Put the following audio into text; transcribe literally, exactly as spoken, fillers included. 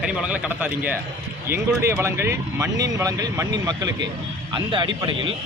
கனிம வளங்களை கடத்தாதீங்க. எங்களுடைய வளங்கள் மண்ணின் வளங்கள் மண்ணின் மக்களுக்கு. அந்த அடிப்படையில்.